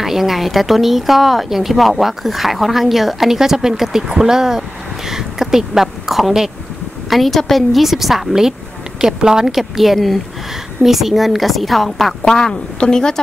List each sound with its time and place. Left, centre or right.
0.0 s speech: centre
12.3 s a woman's voice: centre